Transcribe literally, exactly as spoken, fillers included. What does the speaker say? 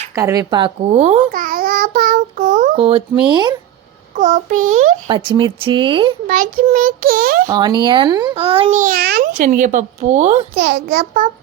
కరివేపాకు, కరివేపాకు, కొత్తిమీర, కోపి, పచ్చిమిర్చి, పచ్చిమిర్చి, ఆనియన్, ఆనియన్, శనగపప్పు, శనగపప్పు.